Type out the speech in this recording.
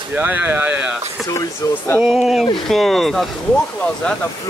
Ja. Sowieso. Oh, fuck. Als dat droog was, hè, dan